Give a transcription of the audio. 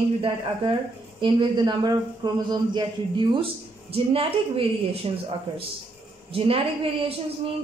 That occur in which the number of chromosomes get reduced, genetic variations occurs. Genetic variations mean